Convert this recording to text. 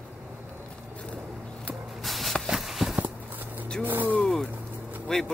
Dude. Wait, but.